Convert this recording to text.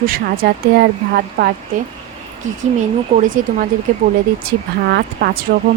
সাজাতে আর ভাত বাড়তে। কী কী মেনু করেছি তোমাদেরকে বলে দিচ্ছি। ভাত 5 রকম।